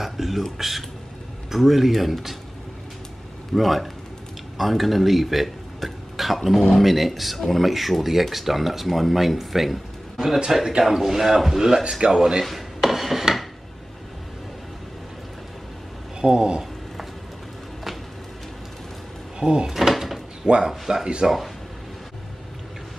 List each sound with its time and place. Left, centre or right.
0.0 s a sound: centre
1.5 s speech: centre
3.5 s a man's voice: centre
12.8 s rub: centre
16.2 s speech: right
19.4 s speech: right
19.9 s door: centre
20.6 s a man's voice: centre